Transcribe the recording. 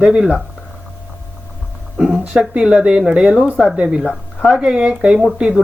ಸಾಧ್ಯವಿಲ್ಲ. ಶಕ್ತಿ ಇಲ್ಲದೆ ನಡೆಯಲೂ ಸಾಧ್ಯವಿಲ್ಲ. ಹಾಗೆಯೇ ಕೈಮುಟ್ಟಿ.